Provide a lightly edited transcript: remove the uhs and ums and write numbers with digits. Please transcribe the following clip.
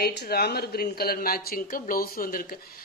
Light Ramar green colour மேட்சிங்க்கு blouse வந்திருக்கு.